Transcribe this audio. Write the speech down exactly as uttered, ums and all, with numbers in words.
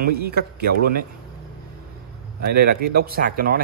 Mỹ các kiểu luôn đấy. Đấy, đây là cái đốc sạc cho nó này.